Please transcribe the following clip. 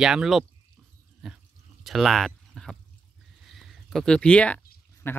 ยามหลบ ฉลาดนะครับ ก็คือเพี้ยนะครั